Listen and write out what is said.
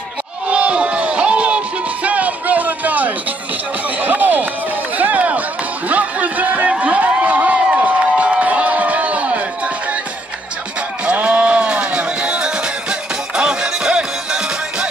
How low can Sam go tonight? Come on, Sam, representing Grand Bahama. All right. All right. Hey.